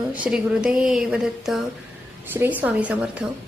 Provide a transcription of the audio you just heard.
Shri Gurudev Datta, Shri Swami Samarth.